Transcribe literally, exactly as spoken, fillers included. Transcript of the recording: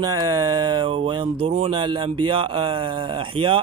وينظرون الأنبياء أحياء.